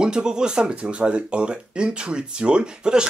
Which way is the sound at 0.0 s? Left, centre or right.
Right.